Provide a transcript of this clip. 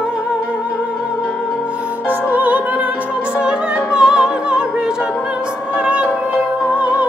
수많은 촉수들마다 휘젓는 사랑이여.